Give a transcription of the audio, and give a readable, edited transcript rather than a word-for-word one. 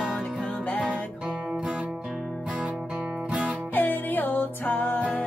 Wanna come back home any old time.